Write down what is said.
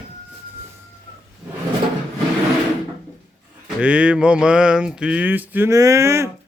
І момент істини.